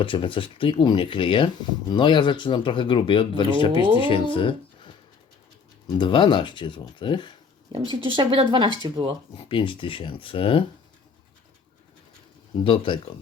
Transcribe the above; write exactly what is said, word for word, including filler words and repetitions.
Zobaczymy, coś tutaj u mnie kryje. No ja zaczynam trochę grubiej, od dwudziestu pięciu tysięcy. dwanaście złotych. Ja bym się cieszę, jakby na dwanaście było. pięć tysięcy. Do tego.